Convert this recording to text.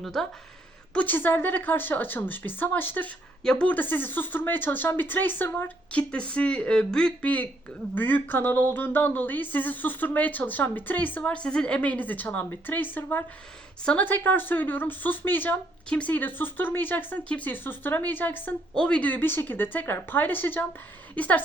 Da. Bu çizerlere karşı açılmış bir savaştır. Ya burada sizi susturmaya çalışan bir Tracer var. Kitlesi büyük bir büyük kanal olduğundan dolayı sizi susturmaya çalışan bir Tracer var. Sizin emeğinizi çalan bir Tracer var. Sana tekrar söylüyorum, susmayacağım. Kimseyi de susturmayacaksın. Kimseyi susturamayacaksın. O videoyu bir şekilde tekrar paylaşacağım. İstersen